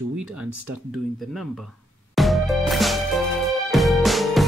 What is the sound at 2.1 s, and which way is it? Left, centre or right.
Music, centre.